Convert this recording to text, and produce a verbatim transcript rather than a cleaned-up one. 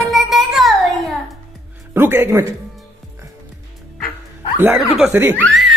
रुक एक मिनट, ला रुक तो सही।